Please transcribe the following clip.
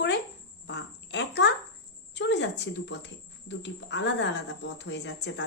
করে বা একা চলে যাচ্ছে দুপথে, দুটি আলাদা আলাদা পথ হয়ে যাচ্ছে।